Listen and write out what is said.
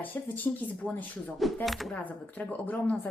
Się wycinki z błony śluzowej. Test ureazowy, którego ogromną